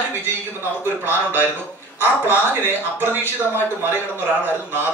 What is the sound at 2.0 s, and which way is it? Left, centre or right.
A man's voice, right.